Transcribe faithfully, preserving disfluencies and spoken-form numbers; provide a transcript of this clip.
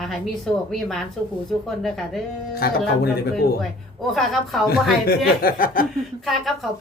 ให้มีโชคมีหมานสุผู้สุคนเด้อค่ะเด้อ ค่ากับข้าวมื้อนี้ได้ไหมครู ร่ำรวยๆโอ้ค่ากับเขาวบ่ให้เด้ ค่ากับเขาว